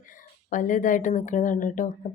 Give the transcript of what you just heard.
വലുതായിട്ട് നിൽക്കുന്നതാണ് കേട്ടോ.